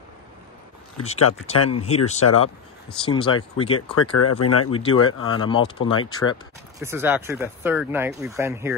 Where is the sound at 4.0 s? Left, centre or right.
Left.